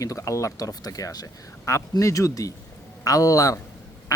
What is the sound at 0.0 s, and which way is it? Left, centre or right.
Speech, left.